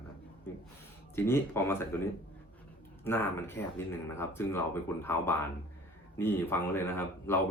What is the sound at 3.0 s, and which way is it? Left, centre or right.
Speech, centre.